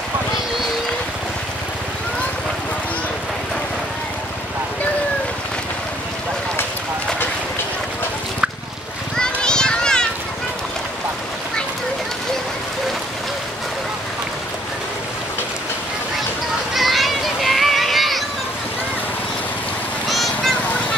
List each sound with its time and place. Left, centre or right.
9.1 s children playing: centre
16.7 s children playing: centre
20.1 s vehicle: centre